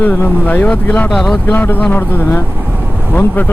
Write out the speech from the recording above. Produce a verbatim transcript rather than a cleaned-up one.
ಒಂದು ಐವತ್ತು ಕಿಲೋಮೀಟರ್, ಅರವತ್ತು ಕಿಲೋಮೀಟರ್ ನೋಡ್ತಿದ್ದೀನಿ. ಒಂದು ಪೆಟ್ರೋಲ್.